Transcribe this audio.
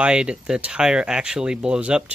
The tire actually blows up.